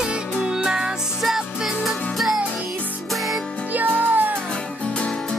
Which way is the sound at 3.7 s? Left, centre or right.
Right.